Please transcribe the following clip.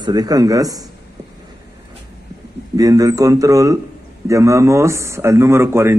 De Jangas. Viendo el control, llamamos al número 40.